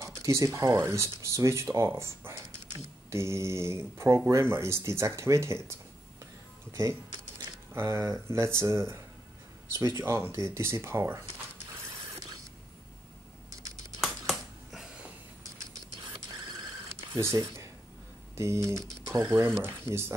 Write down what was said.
DC power is switched off. The programmer is deactivated. Okay, let's switch on the DC power. You see, the programmer is